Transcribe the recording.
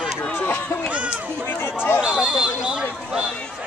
We did too.